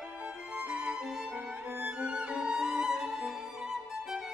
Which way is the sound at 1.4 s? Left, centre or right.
Right.